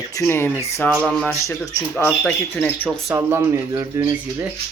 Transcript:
Tüneğimizi sağlamlaştırdık. Çünkü alttaki tünek çok sallanmıyor gördüğünüz gibi.